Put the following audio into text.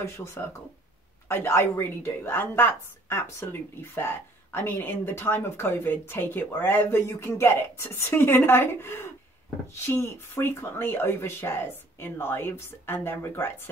Social circle. I really do, and that's absolutely fair. I mean, in the time of COVID, take it wherever you can get it, you know? She frequently overshares in lives and then regrets